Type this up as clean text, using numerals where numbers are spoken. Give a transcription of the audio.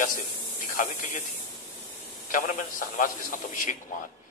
सिर्फ दिखावे के लिए थी? कैमरामैन शाहनवाज के साथ अभिषेक कुमार,